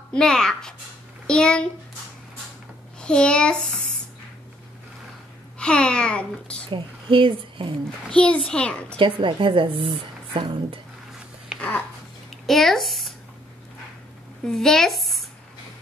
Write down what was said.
Map in his hand. Okay, his hand. His hand. Just like has a Z sound. Is this